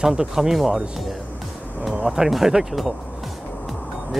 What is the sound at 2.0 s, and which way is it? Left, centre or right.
Speech, centre.